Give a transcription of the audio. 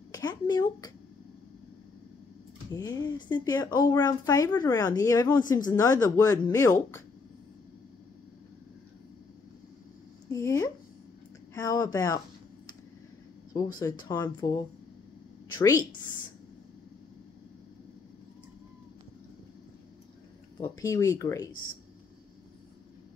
Cat milk. Yeah, seems to be an all-round favourite around here. Everyone seems to know the word milk. Yeah. How about it's also time for treats for Pee Wee Agrees.